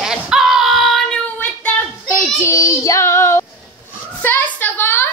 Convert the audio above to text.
Get on with the video. First of all,